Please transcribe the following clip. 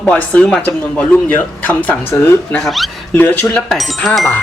บอยซื้อมาจำนวน volume เยอะทำสั่งซื้อนะครับ เหลือชุดละ 85 บาท